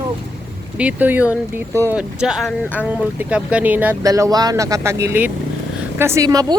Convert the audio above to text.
Dito yun, dito, dyan ang multicab kanina, dalawa nakatagilid. Kasi mabuti.